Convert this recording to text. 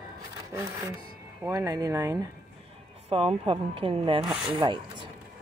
This is $4.99 foam pumpkin light.